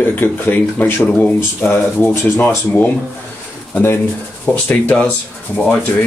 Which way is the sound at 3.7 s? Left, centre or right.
Left.